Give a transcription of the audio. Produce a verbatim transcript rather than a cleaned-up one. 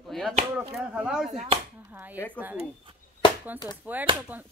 Mira todo lo que han jalado. Ajá, ahí está, su... Con su esfuerzo, con,